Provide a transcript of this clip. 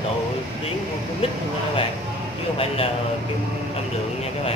Độ tiếng của cái mic nha các bạn, chứ không phải là cái âm lượng nha các bạn.